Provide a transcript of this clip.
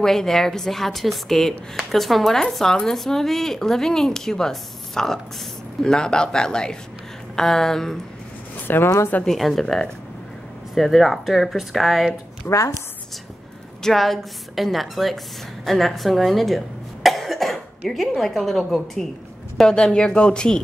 Way there because they had to escape. Because from what I saw in this movie, living in Cuba sucks. Not about that life. So I'm almost at the end of it. So the doctor prescribed rest, drugs, and Netflix, and that's what I'm going to do. You're getting like a little goatee. Show them your goatee.